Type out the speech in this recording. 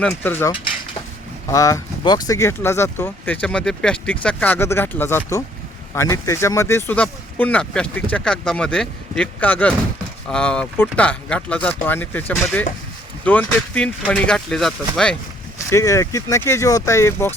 नंतर जाऊ. बॉक्स घेतला जातो, त्याच्यामध्ये प्लॅस्टिकचा कागद घातला जातो आणि त्याच्यामध्ये सुद्धा पुन्हा प्लॅस्टिकच्या कागदामध्ये एक कागद पुट्टा घातला जातो आणि त्याच्यामध्ये 2 ते 3 फणी घातले जातात. भाई, हे कितना केजी होता है एक बॉक्स?